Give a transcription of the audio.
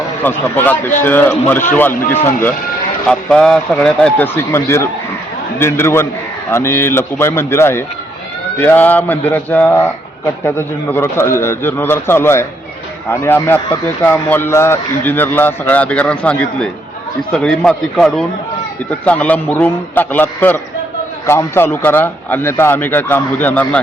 संस्थापक अध्यक्ष, महर्षी वाल्मिकी संघ. आता सगळ्यात ऐतिहासिक मंदिर दिंडीरवन आणि लखुबाई मंदिर आहे. त्या मंदिराच्या कट्ट्याचा जीर्णोद्धार चालू आहे आणि आम्ही आत्ता ते कामवाल्याला, इंजिनियरला, सगळ्या अधिकाऱ्यांना सांगितले की सगळी माती काढून इथं चांगला मुरुम टाकला तर काम चालू करा, अन्यथा आम्ही काय काम होऊ देणार नाही.